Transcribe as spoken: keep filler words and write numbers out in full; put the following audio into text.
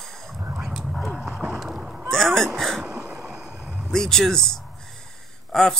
Damn it! Leeches! Off.